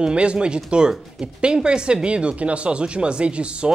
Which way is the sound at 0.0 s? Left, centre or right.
Right.